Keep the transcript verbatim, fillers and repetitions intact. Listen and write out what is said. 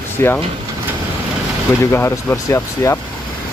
Siang. Gue juga harus bersiap-siap.